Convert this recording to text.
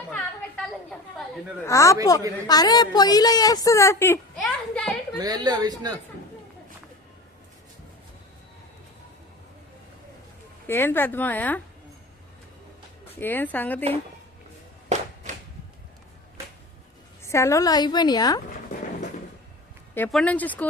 అరే పొయ్యిలో చేస్తుంది అది. వెళ్ళు విష్ణు. ఏం పెద్దమాయ, ఏం సంగతి? సెలవులు అయిపోయినాయా? ఎప్పటి నుంచి స్కూల్?